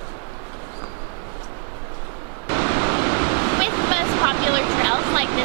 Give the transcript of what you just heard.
With most popular trails like this